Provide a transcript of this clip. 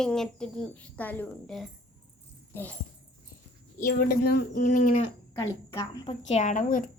ഇങ്ങനത്തെ ഒരു സ്ഥലമുണ്ട്. ദേ, ഇവിടുന്ന് ഇങ്ങനെ ഇങ്ങനെ കളിക്കാം. പക്ഷേ അവിടെ.